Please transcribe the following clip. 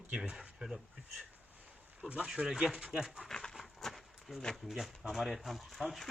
Gibi. Şöyle üç. Dur lan şöyle gel gel. Gel bakayım gel. Kameraya tam çıkıyor.